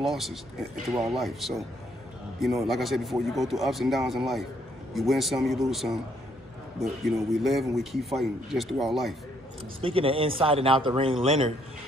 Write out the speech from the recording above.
Losses throughout life. So, you know, like I said before, you go through ups and downs in life. You win some, you lose some. But, you know, we live and we keep fighting just throughout life. Speaking of inside and out the ring, Leonard,